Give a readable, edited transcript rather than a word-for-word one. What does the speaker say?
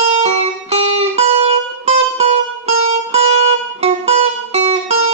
(no speech)